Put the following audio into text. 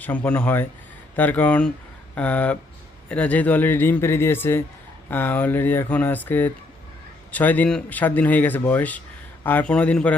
সম্পন্ন হয়। তার কারণ এরা যেহেতু অলরেডি ডিম পেড়ে দিয়েছে, অলরেডি এখন আজকে 6 দিন 7 দিন হয়ে গেছে বয়স, আর 15 দিন পরে।